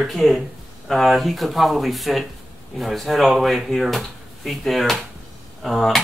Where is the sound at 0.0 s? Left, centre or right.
Centre.